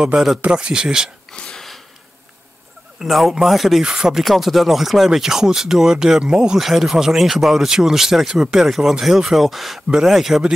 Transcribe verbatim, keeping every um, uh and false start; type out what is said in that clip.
Waarbij dat praktisch is. Nou maken die fabrikanten dat nog een klein beetje goed door de mogelijkheden van zo'n ingebouwde tuner sterk te beperken. Want heel veel bereik hebben die.